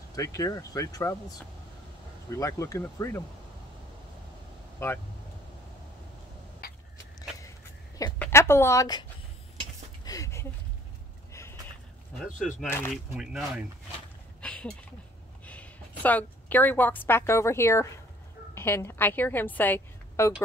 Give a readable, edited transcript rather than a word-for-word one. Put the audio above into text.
Take care. Safe travels. We like looking at freedom. Bye. Here, epilogue. Well, that says 98.9. So Gary walks back over here, and I hear him say, "Oh,